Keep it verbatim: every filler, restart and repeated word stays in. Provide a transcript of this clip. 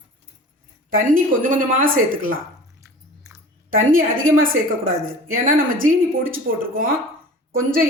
தண்ணி கொஞ்சம் கொஞ்சமாக சேர்த்துக்கலாம். தண்ணி அதிகமாக சேர்க்கக்கூடாது. ஏன்னா நம்ம ஜீனி பொடிச்சு போட்டிருக்கோம். கொஞ்சம்.